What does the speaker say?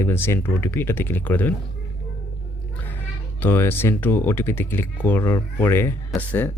দেখবেন send to OTP, এটাতে click করে দেবেন। তো সেন্ড টু ওটিপিতে ক্লিক করার পরে আছে।